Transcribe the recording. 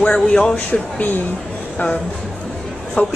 Where we all should be.